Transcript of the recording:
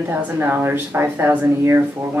$10,000, $5,000 a year for